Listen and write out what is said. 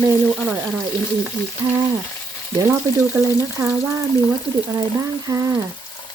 มนูอร่อยๆอื่นๆอีกค่ะ เดี๋ยวเราไปดูกันเลยนะคะว่ามีวัตถุดิบอะไรบ้างค่ะ